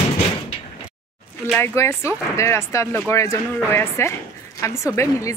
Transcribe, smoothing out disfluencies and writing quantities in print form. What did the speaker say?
ওলাই গৈ আছোঁ, তাতে ৰাস্তাত লগৰ এজনো ৰৈ আছে, আমি চবেই মিলি।